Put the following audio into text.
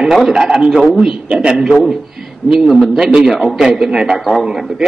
Nói thì đã đành rồi, đã đành rồi. Nhưng mà mình thấy bây giờ ok, bên này bà con là cái.